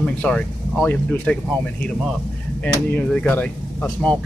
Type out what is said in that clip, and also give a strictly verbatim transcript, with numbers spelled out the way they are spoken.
I mean, sorry, all you have to do is take them home and heat them up. And you know, they got a, a small